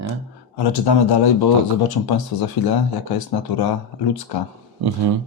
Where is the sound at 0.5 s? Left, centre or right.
Left.